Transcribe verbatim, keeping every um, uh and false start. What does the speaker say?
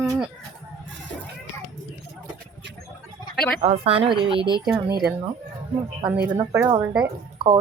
അവസാനം ഒരു വീഡിയോയ്ക്ക് വന്നിരുന്നു. വന്നിരുന്നപ്പോഴും അവളുടെ.